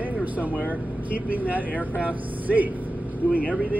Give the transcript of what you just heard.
Hangar somewhere, keeping that aircraft safe, doing everything.